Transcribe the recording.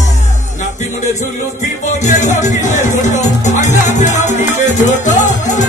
ନାତି ମୁଣ୍ଡେ ଝୁଲୁଥିବ 1.5 କିଲେ ଝୋଟ, ଆଇନା 1.5 କିଲେ ଝୋଟ।